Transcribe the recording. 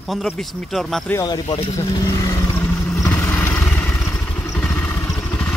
15-20 metre मात्रै अगाडि बढेको छ।